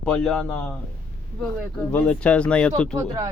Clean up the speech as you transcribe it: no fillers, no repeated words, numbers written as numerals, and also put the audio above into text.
Поляна велика, величезна, я тут.